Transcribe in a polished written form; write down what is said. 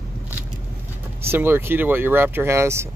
Similar key to what your Raptor has.